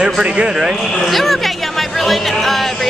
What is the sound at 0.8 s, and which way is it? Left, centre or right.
Speech, centre.